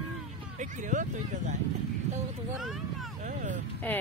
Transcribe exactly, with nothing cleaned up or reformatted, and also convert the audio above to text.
এই কিরে ও তুই যায়। তো বড় না।